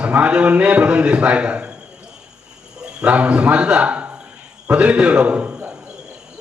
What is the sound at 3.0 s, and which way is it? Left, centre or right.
A man's voice, right.